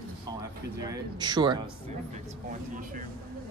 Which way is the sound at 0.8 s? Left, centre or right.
Centre.